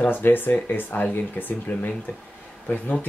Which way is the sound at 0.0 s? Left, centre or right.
Left.